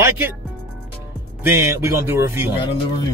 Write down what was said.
Like it, then we're gonna do a review on it.